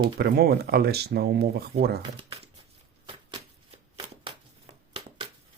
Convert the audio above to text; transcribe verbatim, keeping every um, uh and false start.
Перемовин, але ж на умовах ворога.